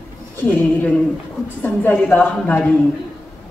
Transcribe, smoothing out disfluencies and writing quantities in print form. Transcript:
길 잃은 고추장자리가 한 말이.